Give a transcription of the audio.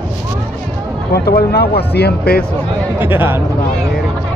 ¿Cuánto vale un agua? 100 pesos. Ya, no, la verga.